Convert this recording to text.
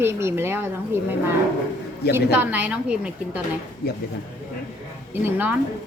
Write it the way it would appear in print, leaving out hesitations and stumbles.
พิมพ์อิ่มแล้วน้องพิมพ์ไม่มา กินตอนไหนน้องพิมพ์เนี่ยกินตอนไหน เหยียบเลยกัน อีหนึ่งนอน